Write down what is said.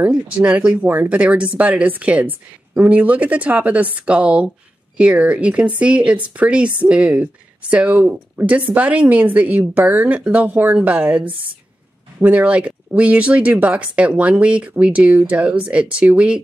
Genetically horned, but they were disbudded as kids. And when you look at the top of the skull here, you can see it's pretty smooth. So disbudding means that you burn the horn buds when they're like, we usually do bucks at 1 week. We do does at 2 weeks.